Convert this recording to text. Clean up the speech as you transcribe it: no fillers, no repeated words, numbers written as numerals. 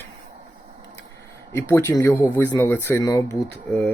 І потім його визнали, цей ноутбук.